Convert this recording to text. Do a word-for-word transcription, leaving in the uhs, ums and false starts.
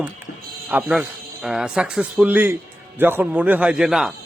আপনার সাকসেসফুলি যখন মনে হয় যে না।